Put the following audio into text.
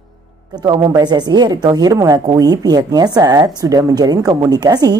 Ketua Umum PSSI Erick Thohir mengakui pihaknya saat sudah menjalin komunikasi.